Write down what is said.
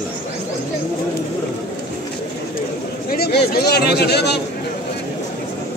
నమస్తే.